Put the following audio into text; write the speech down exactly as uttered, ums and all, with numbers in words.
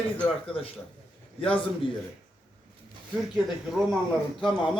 İyidir arkadaşlar. Yazın bir yere. Türkiye'deki romanların tamamı.